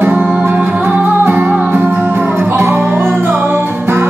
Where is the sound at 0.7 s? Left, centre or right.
Right.